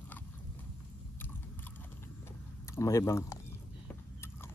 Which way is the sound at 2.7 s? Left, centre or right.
Centre.